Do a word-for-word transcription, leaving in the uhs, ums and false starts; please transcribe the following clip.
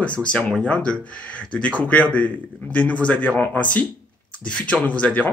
C'est aussi un moyen de, de découvrir des, des nouveaux adhérents ainsi, des futurs nouveaux adhérents.